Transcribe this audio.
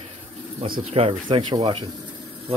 My subscribers, thanks for watching.